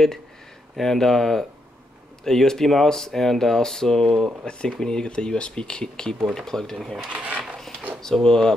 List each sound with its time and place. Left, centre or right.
0.7 s speech: centre
7.1 s speech: right
8.0 s speech: centre